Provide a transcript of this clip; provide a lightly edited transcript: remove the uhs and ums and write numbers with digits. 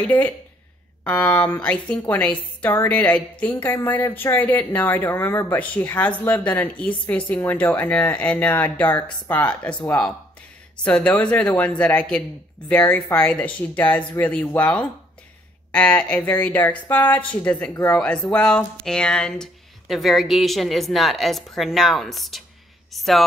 It. I think when I started, I think I might have tried it. Now I don't remember, but she has lived on an east-facing window and a dark spot as well. So those are the ones that I could verify that she does really well. At a very dark spot, she doesn't grow as well, and the variegation is not as pronounced. So